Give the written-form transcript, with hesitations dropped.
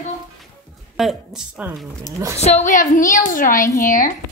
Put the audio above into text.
But I don't know, man. So we have Neil's drawing here.